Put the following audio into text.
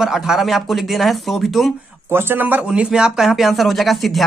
18 में आपको लिख देना है शोभितुम। क्वेश्चन नंबर 19 में आपका यहाँ पे आंसर हो जाएगा सिद्ध्या।